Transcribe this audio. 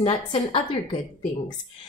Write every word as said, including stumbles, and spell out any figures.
Nuts, and other good things.